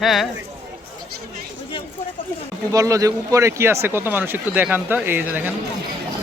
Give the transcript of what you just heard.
হ্যাঁ, আপু বললো যে উপরে কি আছে, কত মানুষ একটু দেখান তো। এই যে দেখেন।